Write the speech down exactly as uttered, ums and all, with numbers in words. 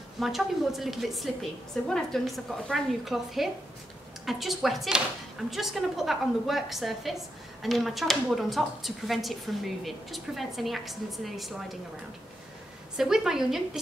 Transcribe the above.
My chopping board's a little bit slippy, so what I've done is I've got a brand new cloth here. I've just wet it. I'm just gonna put that on the work surface and then my chopping board on top to prevent it from moving. Just prevents any accidents and any sliding around. So with my onion, this